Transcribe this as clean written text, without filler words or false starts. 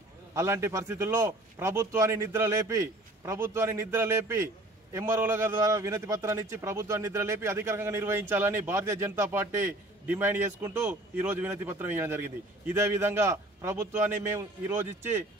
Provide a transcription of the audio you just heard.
అలాంటి పరిస్థితుల్లో ప్రభుత్వాన్ని నిద్రలేపి ఎంఆర్ఓల గారి ద్వారా వినతి పత్రాన్ని ఇచ్చి ప్రభుత్వాన్ని నిద్రలేపి అధికారికంగా నిర్వహించాలని భారతీయ జనతా పార్టీ డిమాండ్ చేసుకుంటూ ఈరోజు వినతి పత్రం ఇవ్వడం జరిగింది. ఇదే విధంగా ప్రభుత్వాన్ని మేము ఈరోజు ఇచ్చి